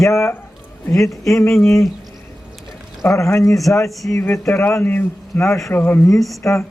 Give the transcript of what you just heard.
Я від імені організації ветеранів нашого міста.